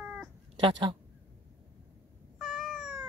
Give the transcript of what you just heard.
Ciao, ciao.